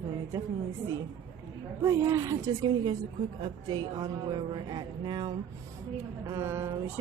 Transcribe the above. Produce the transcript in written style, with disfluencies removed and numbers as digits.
Definitely see. But yeah, just giving you guys a quick update on where we're at now. We should